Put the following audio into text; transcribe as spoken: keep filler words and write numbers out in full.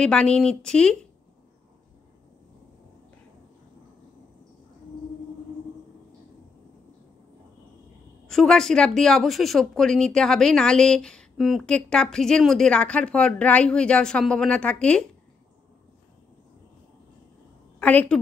বানিয়ে নিচ্ছি। Sugar syrup দিয়ে অবশ্যই সোপ করে নিতে হবে, নাহলে কেকটা ফ্রিজের মধ্যে রাখার পর ড্রাই হয়ে যাওয়ার সম্ভাবনা থাকে। আর একটু।